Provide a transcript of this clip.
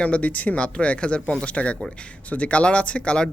আমরা দিচ্ছি মাত্র 1050 টাকা করে। সো যে কালার আছে, কালার।